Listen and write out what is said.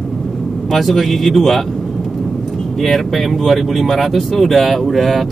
Masuk ke gigi 2 di RPM 2500 tuh udah.